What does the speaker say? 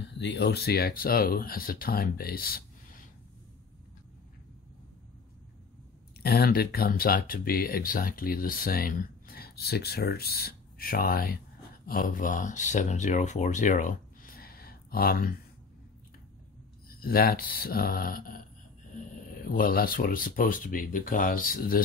the OCXO as a time base. And it comes out to be exactly the same, 6 hertz shy of 7040. That's well, that's what it's supposed to be, because